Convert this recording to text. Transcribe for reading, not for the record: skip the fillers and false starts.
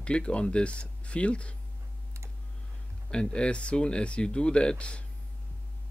Click on this field, and as soon as you do that,